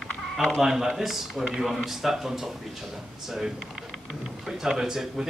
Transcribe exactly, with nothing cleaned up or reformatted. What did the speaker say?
Outlined like this, or if you want them stacked on top of each other. So, quick Tableau tip, with